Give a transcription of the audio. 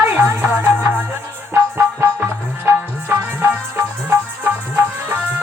রজনী।